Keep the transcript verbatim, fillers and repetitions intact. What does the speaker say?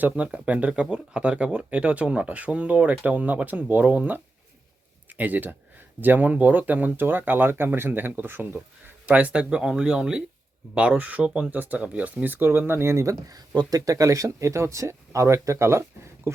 আপনার প্যান্টের কাপড়, হাতার কাপড়। এটা হচ্ছে ওন্নাটা, সুন্দর একটা ওন্না পাচ্ছেন, বড় ওন্না। এই যেটা যেমন বড় তেমন চওড়া, কালার কম্বিনেশন দেখেন কত সুন্দর। প্রাইস থাকবে অনলি অনলি বারোশো পঞ্চাশ টাকা। ভিউয়ার্স, মিস করবেন না, নিয়ে নেবেন প্রত্যেকটা কালেকশন। এটা হচ্ছে আরও একটা কালার, খুব।